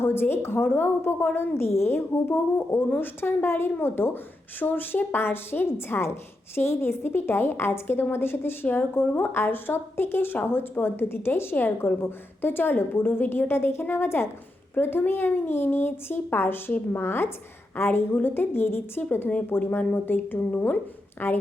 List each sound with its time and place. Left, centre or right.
0.0 s a woman's voice: left